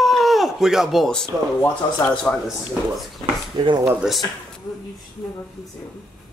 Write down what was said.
We got bowls. Watch how satisfying this is going to look. You're going to love this. You should never consume.